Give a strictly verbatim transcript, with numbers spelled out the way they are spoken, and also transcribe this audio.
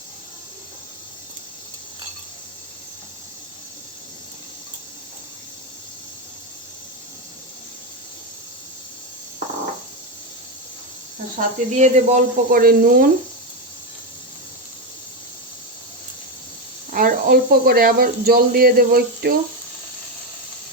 সাথে দিয়ে দেব অল্প করে নুন, আর অল্প করে আবার জল দিয়ে দেব একটু।